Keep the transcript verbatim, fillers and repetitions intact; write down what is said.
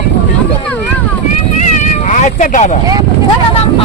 আচ্ছা দাদা।